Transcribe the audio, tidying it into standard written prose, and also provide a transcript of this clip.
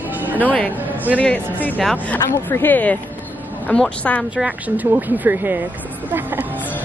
Annoying. We're going to go get some food now and walk through here and watch Sam's reaction to walking through here because it's the best.